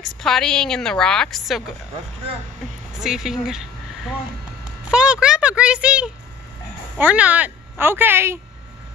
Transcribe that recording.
Pottying in the rocks, so go, see if you can get. Come on. Follow Grandpa, Gracie! Or not. Okay.